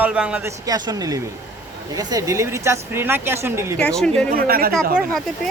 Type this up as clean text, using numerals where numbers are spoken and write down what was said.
All Bangladesh cash on delivery, ঠিক আছে? Delivery charge free না, cash on delivery. Cash on delivery, মানে কাপড় হাতে পেয়ে।